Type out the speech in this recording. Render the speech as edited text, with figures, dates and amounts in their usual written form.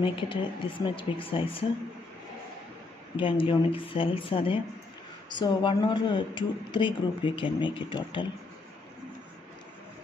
Make it this much big size. Ganglionic cells are there. So 1 or 2, 3 group you can make it total.